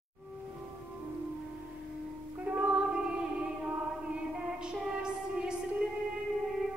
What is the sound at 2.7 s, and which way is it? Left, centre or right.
Music, centre.